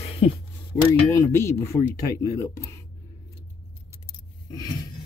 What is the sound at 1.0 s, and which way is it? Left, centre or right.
Speech, centre.